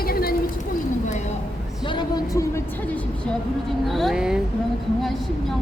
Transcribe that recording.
하나님의 축복이 있는 거예요. 여러분 주님을 찾으십시오. 부르짖는 아멘. 그런 강한 심령.